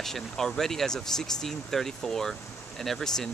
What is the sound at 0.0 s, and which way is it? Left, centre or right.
Speech, centre.